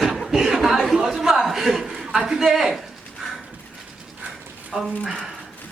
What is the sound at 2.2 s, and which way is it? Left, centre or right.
Speech, centre.